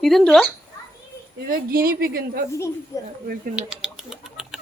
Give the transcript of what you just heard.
ഇതെന്തുവാ? ഇത് guinea pig എന്തോ വിളിക്കുന്നത്.